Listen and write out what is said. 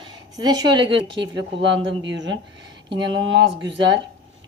Size şöyle keyifle kullandığım bir ürün. İnanılmaz güzel.